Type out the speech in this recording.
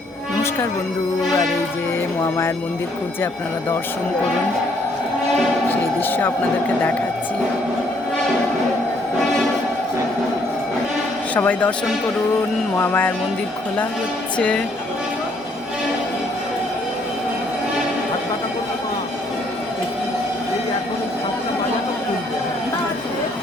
নমস্কার বন্ধু, আর এই যে মহামায়ার মন্দির খুলছে, আপনারা দর্শন করুন, সেই দৃশ্য আপনাদেরকে দেখাচ্ছি। সবাই দর্শন করুন, মহামায়ার মন্দির খোলা হচ্ছে।